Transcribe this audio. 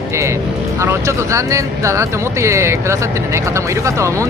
で、ちょっと残念だなって思ってくださってるね、方もいるかとは思うん